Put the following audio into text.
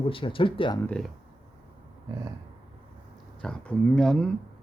글씨가 절대 안 돼요. 예. 자, 분면.